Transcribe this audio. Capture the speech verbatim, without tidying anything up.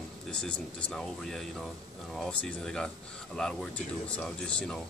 This isn't just not over yet, you know. In the off season, they got a lot of work to do. So I'm just, you know,